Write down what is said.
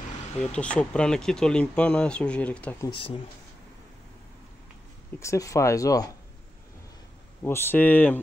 Eu tô soprando aqui, tô limpando, olha a sujeira que tá aqui em cima. O que que você faz, ó? Você